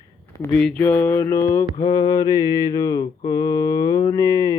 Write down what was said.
বিজন ঘরের কোণে।